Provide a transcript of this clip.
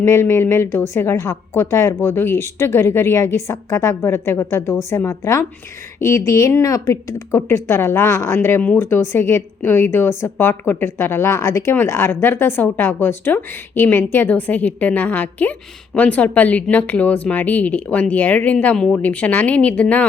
ಮೇಲ್ಮೇಲೆ ದೋಸೆಗಳು ಹಾಕ್ಕೋತಾ ಇರ್ಬೋದು. ಎಷ್ಟು ಗರಿ ಗರಿಯಾಗಿ ಸಖತ್ತಾಗಿ ಬರುತ್ತೆ ಗೊತ್ತಾ ದೋಸೆ ಮಾತ್ರ. ಇದೇನು ಪಿಟ್ಟು ಕೊಟ್ಟಿರ್ತಾರಲ್ಲ, ಅಂದರೆ 3 ದೋಸೆಗೆ ಇದು ಪಾಟ್ ಕೊಟ್ಟಿರ್ತಾರಲ್ಲ, ಅದಕ್ಕೆ ಒಂದು ಅರ್ಧ ಅರ್ಧ ಸೌಟ್ ಆಗೋಷ್ಟು ಈ ಮೆಂತ್ಯ ದೋಸೆ ಹಿಟ್ಟನ್ನು ಹಾಕಿ ಒಂದು ಸ್ವಲ್ಪ ಲಿಡ್ನ ಕ್ಲೋಸ್ ಮಾಡಿ ಇಡಿ ಒಂದು 2ರಿಂದ 3 ನಿಮಿಷ. ನಾನೇನು ಇದನ್ನು.